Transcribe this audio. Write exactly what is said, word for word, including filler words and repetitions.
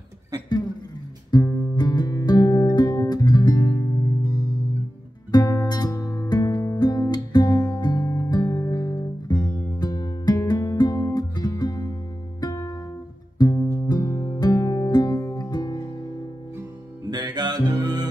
내가.